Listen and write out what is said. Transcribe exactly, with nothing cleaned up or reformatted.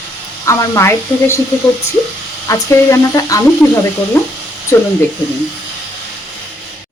আমার মায়ের থেকে শিখে করছি। আজকের এই রান্নাটা আমি কিভাবে করলাম চলুন দেখে নিন।